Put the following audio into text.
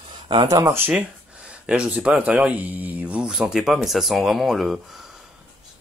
À Intermarché. Là, je sais pas, à l'intérieur, vous vous sentez pas, mais ça sent vraiment le...